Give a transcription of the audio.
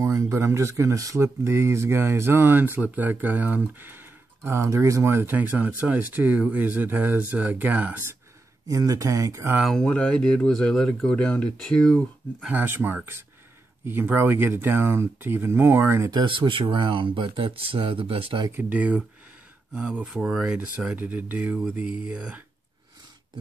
But I'm just going to slip these guys on, slip that guy on. The reason why the tank's on its size too is it has gas in the tank. What I did was I let it go down to 2 hash marks. You can probably get it down to even more, and it does switch around, but that's the best I could do before I decided to do the